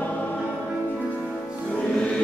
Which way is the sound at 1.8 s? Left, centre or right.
Centre.